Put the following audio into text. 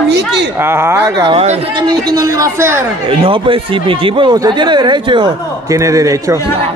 Miki. Ajá, cabal. ¿Usted cree que Miki no lo iba a hacer? No, pues sí, Miki, pues usted tiene derecho, hijo. Tiene derecho.